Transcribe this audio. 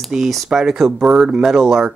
The Spyderco Bird Meadowlark.